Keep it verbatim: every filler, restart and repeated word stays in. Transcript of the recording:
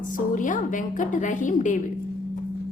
Surya, Venkat, Rahim, David.